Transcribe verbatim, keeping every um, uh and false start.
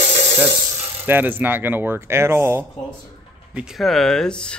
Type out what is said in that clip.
That's, that is not gonna work at all. Closer. Because